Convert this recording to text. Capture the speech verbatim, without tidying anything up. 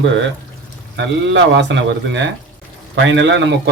நல்லா வாசனை வருதுங்க. ஃபைனலாக நம்ம.